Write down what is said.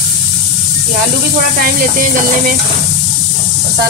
ये आलू भी थोड़ा टाइम लेते हैं गलने में और साथ।